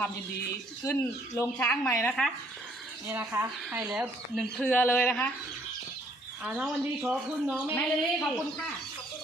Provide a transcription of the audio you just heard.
ความยินดีขึ้นลงช้างใหม่นะคะ นี่นะคะ ให้แล้วหนึ่งเครือเลยนะคะ น้องวันดีขอบคุณน้องแม่ แม่ลิลลี่ขอบคุณค่ะ